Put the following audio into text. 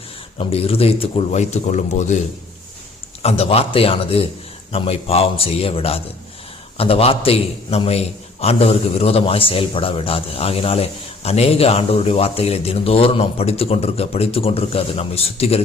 நம்முடைய இருதயத்துக்குள் வைத்து கொள்ளும்போது அந்த வார்த்தையானது நம்மை பாவம் செய்ய விடாது. அந்த வார்த்தை நம்மை ஆண்டவருக்கு விரோதமாய் செயல்பட விடாது. ஆகினாலே அநேக ஆண்டவருடைய வார்த்தைகளை தினந்தோறும் நாம் படித்து கொண்டிருக்க படித்து கொண்டிருக்க அது நம்மை சுத்திகரி.